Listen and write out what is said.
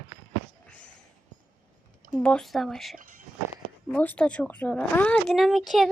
Boss savaşı. Boss da çok zor. Aa, dinamik.